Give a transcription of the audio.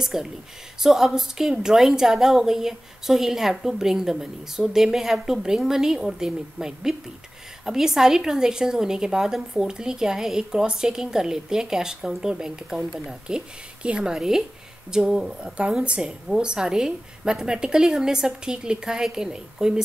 कर ली। सो अब उसकी ड्राइंग ज़्यादा हो गई है, so he will have to bring the money, so they may have to bring money और they might be paid. अब ये सारी ट्रांजेक्शन्स होने के बाद हम फोर्थली क्या है, एक क्रॉस चेकिंग कर लेते हैं कैश अकाउंट और बैंक अकाउंट बना के कि हमारे जो अकाउंट्स हैं वो सारे मैथमेटिकली हमने सब ठीक लिखा है कि नहीं, कोई।